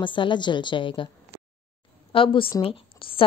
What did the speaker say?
मसाला जल जाएगा। अब उसमें